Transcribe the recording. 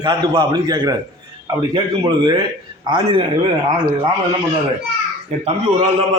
காட்டுப்பா அப்படின்னு கேட்குறாரு. அப்படி கேட்கும் பொழுது ஆஞ்சநேயர் ராமன் என்ன பண்ணுறாரு, என் தம்பி ஒரு ஆள் தான்.